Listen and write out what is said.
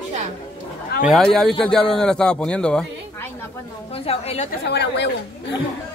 Mira, ya viste el diablo donde la estaba poniendo, ¿va? Ay, no, pues no. Con elote sabor a huevo.